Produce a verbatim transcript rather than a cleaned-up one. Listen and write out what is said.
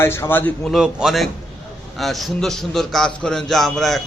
সামাজিকমূলক অনেক সুন্দর সুন্দর কাজ করেন, যা আমরা এখন।